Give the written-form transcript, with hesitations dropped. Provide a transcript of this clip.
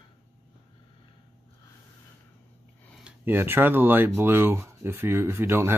Yeah, try the light blue if you don't have.